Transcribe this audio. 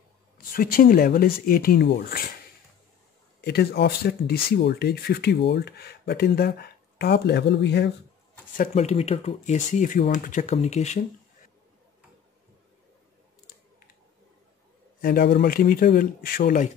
Switching level is 18 volt. It is offset DC voltage 50 volt, but in the top level we have set multimeter to AC if you want to check communication, and our multimeter will show like